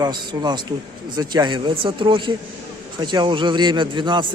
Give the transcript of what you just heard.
У нас тут затягивается трохи, хотя уже время 12.